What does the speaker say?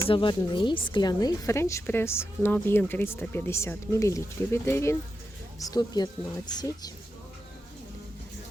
Заварний скляний френч прес на об'єм 350 мл іде він, 115.